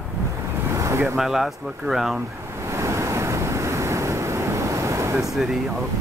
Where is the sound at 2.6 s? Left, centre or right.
Right.